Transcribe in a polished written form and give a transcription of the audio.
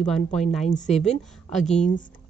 1.97 against.